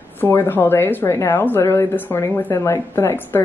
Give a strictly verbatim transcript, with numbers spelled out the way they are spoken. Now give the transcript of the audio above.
for the holidays right now, literally this morning within like the next thirty.